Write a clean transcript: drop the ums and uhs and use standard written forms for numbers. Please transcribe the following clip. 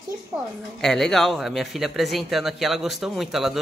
Que pônei. É legal, a minha filha apresentando aqui, ela gostou muito, ela adorou.